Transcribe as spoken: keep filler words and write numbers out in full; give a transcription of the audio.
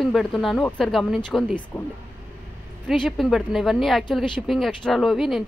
పెడుతున్నాను, ఒకసారి గమనించుకొని తీసుకోండి. ఫ్రీ షిప్పింగ్ పెడుతున్నాను. ఇవన్నీ యాక్చువల్గా షిప్పింగ్ ఎక్స్ట్రాలోవి నేను.